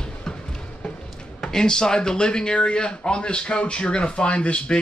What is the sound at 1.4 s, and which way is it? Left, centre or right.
Speech, centre.